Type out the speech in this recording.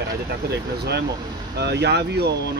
ajde tako da ih nazovemo, javio ono.